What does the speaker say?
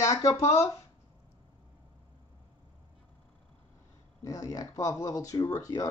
Yakupov. Nail Yakupov, level 2 rookie auto.